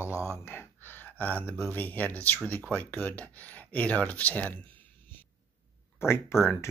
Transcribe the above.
Along on the movie, and it's really quite good. 8 out of 10. Brightburn